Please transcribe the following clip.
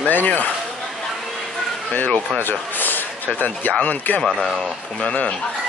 메뉴를 오픈하죠. 자, 일단 양은 꽤 많아요. 보면은.